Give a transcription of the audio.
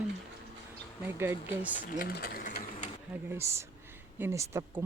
May guard, guys. Yan. Ha, guys. In-stop ko.